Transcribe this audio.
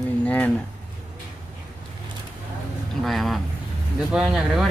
Mi nena. Vaya, mami. Después, doña Gregoria.